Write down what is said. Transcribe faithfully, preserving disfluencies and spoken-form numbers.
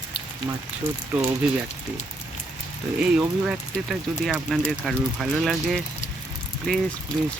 আমার ছোট্ট অভিব্যক্তি। তো এই অভিব্যক্তিটা যদি আপনাদের কারুর ভালো লাগে, প্লিজ প্লিজ।